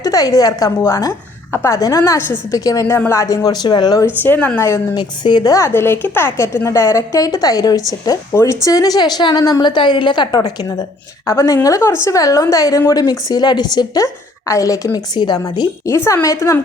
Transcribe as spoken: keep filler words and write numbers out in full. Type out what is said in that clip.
തൈര് ചേർക്കാൻ പോവാണ്. അപ്പോൾ അതിനൊന്ന് ആശ്വസിപ്പിക്കാൻ വേണ്ടി നമ്മൾ ആദ്യം കുറച്ച് വെള്ളം ഒഴിച്ച് നന്നായി ഒന്ന് മിക്സ് ചെയ്ത് അതിലേക്ക് പാക്കറ്റിൽ നിന്ന് ഡയറക്റ്റായിട്ട് തൈര് ഒഴിച്ചിട്ട് ഒഴിച്ചതിന് ശേഷമാണ് നമ്മൾ തൈരിലെ കട്ടുടയ്ക്കുന്നത്. അപ്പോൾ നിങ്ങൾ കുറച്ച് വെള്ളവും തൈരും കൂടി മിക്സിയിൽ അടിച്ചിട്ട് അതിലേക്ക് മിക്സ് ചെയ്താൽ മതി. ഈ സമയത്ത് നമുക്ക്.